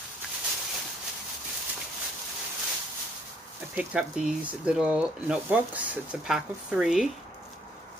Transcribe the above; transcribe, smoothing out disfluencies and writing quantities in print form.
I picked up these little notebooks. It's a pack of 3.